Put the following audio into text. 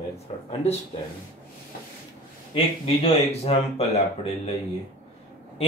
Method. Understand? એક બીજો example આપણે લઈએ.